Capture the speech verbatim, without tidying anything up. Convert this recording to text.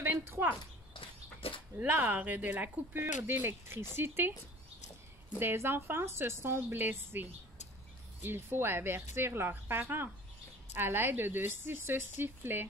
vingt-trois. Lors de la coupure d'électricité, des enfants se sont blessés. Il faut avertir leurs parents à l'aide de ce sifflet.